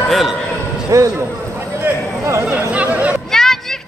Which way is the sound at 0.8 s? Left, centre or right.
Right.